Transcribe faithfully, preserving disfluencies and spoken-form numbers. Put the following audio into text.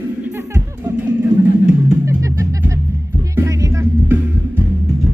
พี่ทางนี้ก็